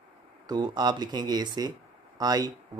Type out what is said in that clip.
तो आप लिखेंगे ऐसे I।